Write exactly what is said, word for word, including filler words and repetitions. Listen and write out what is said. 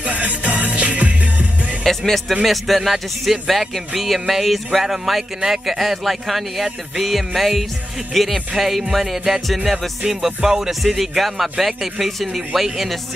It's Mister Mister, and I just sit back and be amazed. Grab a mic and act a ass like Kanye at the V M As. Getting paid money that you never seen before. The city got my back, they patiently waiting to see.